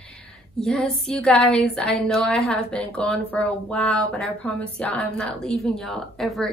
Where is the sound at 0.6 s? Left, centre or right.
Centre.